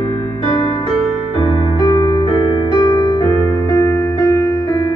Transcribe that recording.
(no speech)